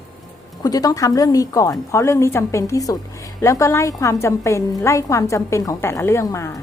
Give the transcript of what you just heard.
คุณจะต้องทำเรื่องนี้ก่อน เพราะเรื่องนี้จำเป็นที่สุด แล้วก็ไล่ความจำเป็น ไล่ความจำเป็นของแต่ละเรื่องมา